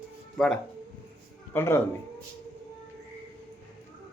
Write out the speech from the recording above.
வாடா, பண்ணுறா தம்பி.